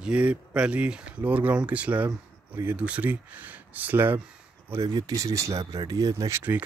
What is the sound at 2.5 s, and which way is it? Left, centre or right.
Speech, right.